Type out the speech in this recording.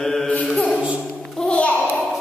Yes.